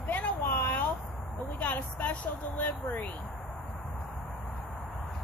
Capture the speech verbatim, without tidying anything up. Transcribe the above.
Been a while, but we got a special delivery.